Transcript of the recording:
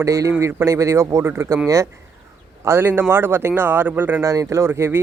டெய்லியும் விற்பனை பதிவாக போட்டுட்ருக்கோங்க. அதில் இந்த மாடு பார்த்திங்கன்னா 6 பல் 2ஆம் நீத்தில் ஒரு ஹெவி.